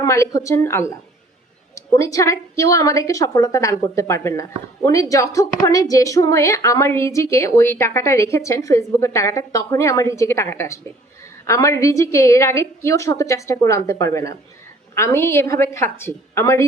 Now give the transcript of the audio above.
মালিক হচ্ছেন আল্লাহ। উনি ছাড়া কেউ আমাদেরকে সফলতা দান করতে পারবেন না। উনি যতক্ষণে যে সময়ে আমার রিজিকে ওই টাকাটা রেখেছেন, ফেসবুকের টাকাটা, তখনই আমার রিজিকে টাকাটা আসবে। আমার রিজিকে এর আগে কেউ শত চেষ্টা করে আনতে পারবে না। আমি এভাবে খাচ্ছি, আমার।